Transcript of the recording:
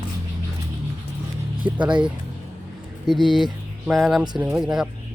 คลิปอะไร ดีๆ มานำเสนออีกนะครับ